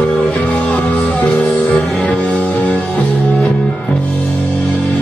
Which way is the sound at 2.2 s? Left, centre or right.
Left.